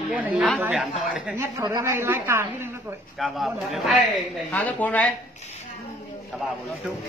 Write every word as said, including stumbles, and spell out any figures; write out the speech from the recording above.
Hả? Nhét khẩu đây này lai càng cái nó coi. Hả, cái cuốn này.